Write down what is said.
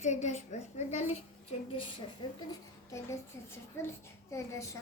14 45, 14 46, 14 47, 14।